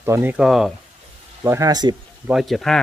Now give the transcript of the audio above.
ตอนนี้ก็ 150 175